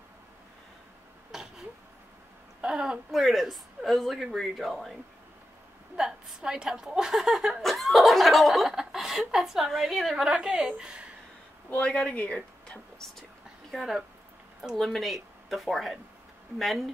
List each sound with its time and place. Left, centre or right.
1.3 s a sound: centre
2.6 s speech: centre
5.9 s a woman's voice: centre
11.7 s speech: left
12.6 s a sound: centre
13.7 s speech: centre